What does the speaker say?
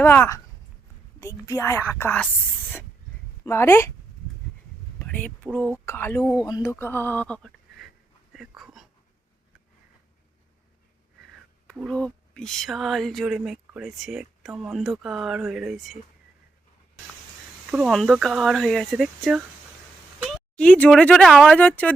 বাহ, দেখবি আয় আকাশ, বারে বারে পুরো কালো অন্ধকার, দেখো পুরো বিশাল জোরে মেঘ করেছে, একদম অন্ধকার হয়ে রয়েছে, পুরো অন্ধকার হয়ে গেছে, দেখছো কি জোরে জোরে আওয়াজ হচ্ছে।